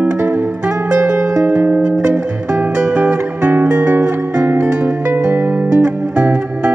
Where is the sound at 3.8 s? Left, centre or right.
Right.